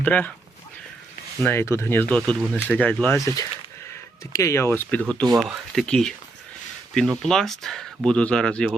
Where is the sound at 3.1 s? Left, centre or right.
Left.